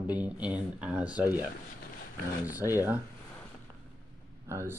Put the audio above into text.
Been in Isaiah.